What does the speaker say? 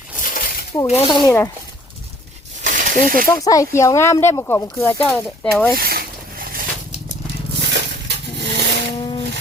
ปลูกยังทางนี้นะ นี่สุดต้องใส่เขียวงามได้มะกอกมะเขือเจ้าแต่เว้ย